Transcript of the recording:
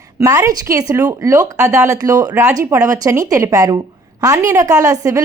Marriage కేసులు లోక్ అదాలత్లో రాజీ పడవచ్చని తెలిపారు. అన్ని రకాల సివిల్.